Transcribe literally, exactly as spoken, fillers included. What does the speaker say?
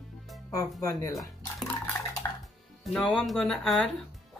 of vanilla. Now I'm gonna add